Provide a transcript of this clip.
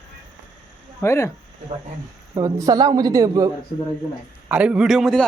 होय रे, चला म्हणजे ते सुधारायचं नाही. अरे, व्हिडिओमध्ये.